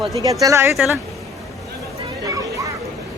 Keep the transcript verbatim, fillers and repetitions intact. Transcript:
પહોંચી ગયા. ચલો આવ્યું, ચલો.